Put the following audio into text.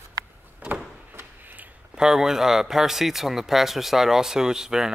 Power seats on the passenger side also, which is very